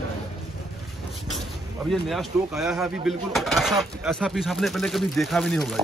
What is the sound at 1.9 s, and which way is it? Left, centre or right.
A man's voice, centre.